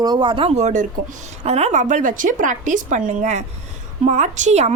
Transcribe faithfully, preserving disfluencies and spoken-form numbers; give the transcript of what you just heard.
ஓவாக தான் வேர்டு இருக்கும். அதனால் வவ்வல் வச்சு ப்ராக்டிஸ் பண்ணுங்கள். மாட்சி.